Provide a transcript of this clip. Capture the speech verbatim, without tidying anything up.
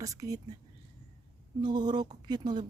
Квітне. Минулого року квітнули.